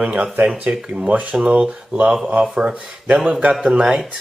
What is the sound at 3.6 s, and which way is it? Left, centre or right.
Speech, centre.